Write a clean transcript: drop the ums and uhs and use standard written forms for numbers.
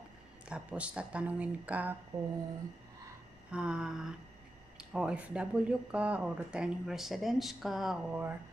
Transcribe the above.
Tapos tatanungin ka kung OFW ka or returning residents ka or